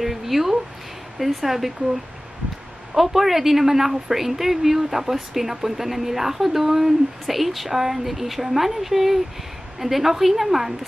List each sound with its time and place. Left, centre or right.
0.0 s a sound: centre
1.2 s a woman's voice: centre
3.1 s a woman's voice: centre